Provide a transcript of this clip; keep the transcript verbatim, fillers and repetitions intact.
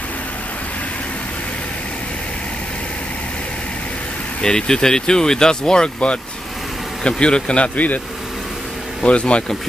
eighty-two thirty-two, it does work, but computer cannot read it. Where is my computer?